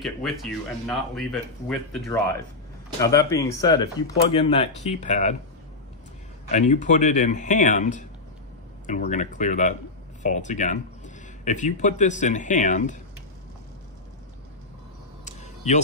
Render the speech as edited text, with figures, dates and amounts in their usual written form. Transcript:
It with you and not leave it with the drive. Now that being said, if you plug in that keypad and you put it in hand, and we're going to clear that fault again. If you put this in hand, you'll